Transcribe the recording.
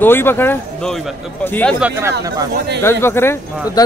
दो ही बकरे? दो ही बकरे। 10 बकरे अपने पास। 10 बकरे? तो 10।